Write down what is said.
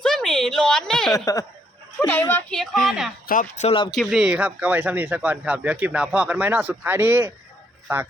ซึ่งนี่ร้อนนี่ ผู้ใดว่าขี้ข้อน่ะ ครับสำหรับคลิปนี้ครับก็ไว้ส่ำนี้ซะก่อนครับ เดี๋ยวคลิปหน้าพ้อกันใหม่เนาะสุดท้ายนี้ ฝาก